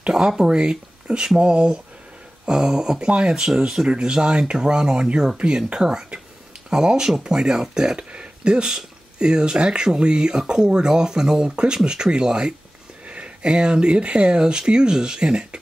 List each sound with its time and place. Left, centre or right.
0.2 s speech: centre
3.4 s speech: centre